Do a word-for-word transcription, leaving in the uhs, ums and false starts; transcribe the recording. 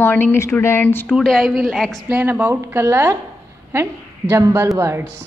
Morning students, today I will explain about color and jumble words.